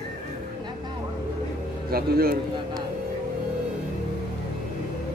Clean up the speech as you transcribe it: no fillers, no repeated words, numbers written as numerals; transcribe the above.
Satu, Sur.